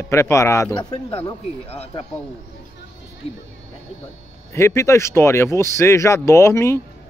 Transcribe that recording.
Preparado. Na frente não dá não, que atrapalha os quibas. Repita a história. Você já dorme.